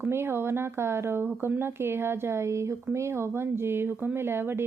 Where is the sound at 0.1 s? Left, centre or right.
Right.